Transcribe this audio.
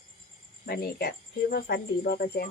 บัดนี้ก็ถือว่าฝันดีบ่ป้าแสง